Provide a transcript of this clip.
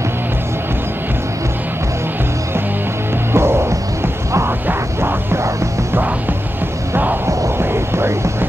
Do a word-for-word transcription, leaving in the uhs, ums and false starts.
The holy priest.